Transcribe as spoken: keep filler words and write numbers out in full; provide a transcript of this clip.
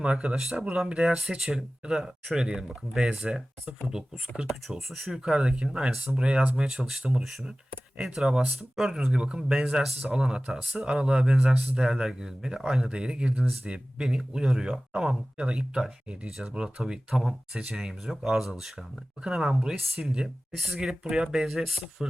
Arkadaşlar, buradan bir değer seçelim. Ya da şöyle diyelim, bakın B Z sıfır dokuz kırk üç olsun. Şu yukarıdakinin aynısını buraya yazmaya çalıştığımı düşünün. Enter'a bastım. Gördüğünüz gibi bakın benzersiz alan hatası. Aralığa benzersiz değerler girilmeli. Aynı değeri girdiniz diye beni uyarıyor. Tamam ya da iptal diyeceğiz. Burada tabii tamam seçeneğimiz yok. Ağız alışkanlığı. Bakın hemen burayı sildi. Ve siz gelip buraya B Z sıfır